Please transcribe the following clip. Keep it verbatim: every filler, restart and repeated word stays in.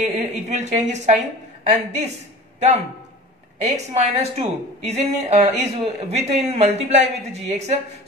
It will change its sign, and this term x minus two is in uh, is within multiply with gx.